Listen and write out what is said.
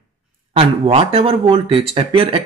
And whatever voltage appear